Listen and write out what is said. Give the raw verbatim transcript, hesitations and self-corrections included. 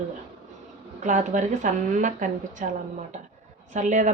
Cloth వరకు సన్నగా కనిపించాలన్నమాట. సర్లేదా.